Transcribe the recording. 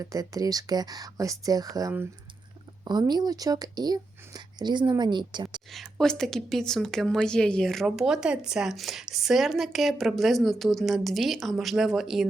Трішки ось цих гомілочок і різноманіття. Ось такі підсумки моєї роботи. Це сирники, приблизно тут на 2, а можливо і